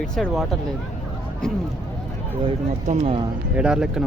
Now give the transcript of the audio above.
ఇటు side water లేదు. ఇగో ఇటు మొత్తం ఎడారి లెక్కన.